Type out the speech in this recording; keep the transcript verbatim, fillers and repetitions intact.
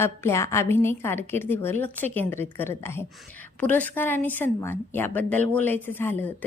आपल्या अभिनय कारकिर्दीवर लक्ष केंद्रित करत आहे. पुरस्कार आणि सन्मान याबद्दल बोलायचं झालं तर.